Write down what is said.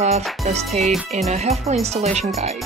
Cloth, dust tape, and a helpful installation guide.